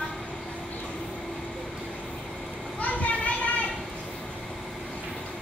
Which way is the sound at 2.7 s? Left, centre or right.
Left.